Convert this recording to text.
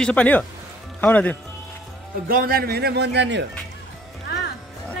चिसो पानी हो, खाउ न त्यो। गाउँ जाने होइन, मन जाने हो।